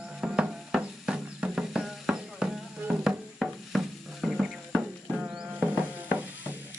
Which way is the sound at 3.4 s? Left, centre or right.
Centre.